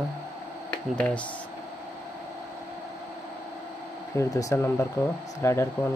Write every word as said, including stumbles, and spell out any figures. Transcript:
दस। फिर दूसरा नंबर को स्लाइडर को ऑन।